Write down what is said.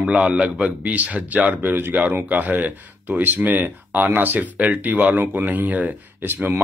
मामला लगभग 20,000 बेरोजगारों का है, तो इसमें आना सिर्फ एलटी वालों को नहीं है, इसमें।